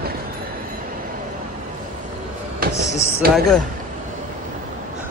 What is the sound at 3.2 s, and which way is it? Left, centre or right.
Speech, right.